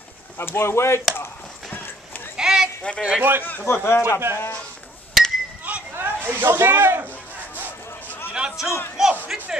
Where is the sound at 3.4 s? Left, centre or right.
Left.